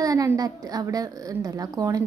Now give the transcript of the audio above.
രണ്ടറ്റ് അവിടെ ഉണ്ടല്ലോ കോണിന്റെ.